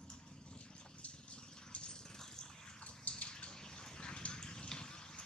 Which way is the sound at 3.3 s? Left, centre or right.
Left.